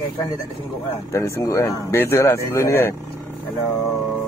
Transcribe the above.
Aircon dia tak ada sengguk lah. Tak ada sengguk kan? Beza lah sebelum ni kan. Kalau